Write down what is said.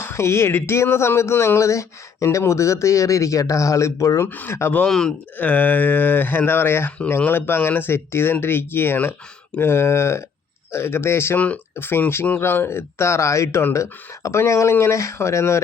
ഈ എഡിറ്റ് ചെയ്യുന്ന സമയത്ത് ഞങ്ങളിത് എന്റെ മുതുകത്ത് കയറി ഇരിക്കട്ടെ ആളിപ്പോഴും. അപ്പം എന്താ പറയുക, ഞങ്ങളിപ്പോൾ അങ്ങനെ സെറ്റ് ചെയ്തുകൊണ്ടിരിക്കുകയാണ്. ഏകദേശം ഫിനിഷിങ് എത്താറായിട്ടുണ്ട്. അപ്പോൾ ഞങ്ങളിങ്ങനെ ഓരോന്നോരോ.